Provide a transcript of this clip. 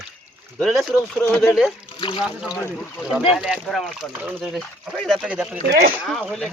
ধরে লে, সুরো সুরো ধরে লে। আপনাকে দে, আপনাকে দে, আপনাকে দে।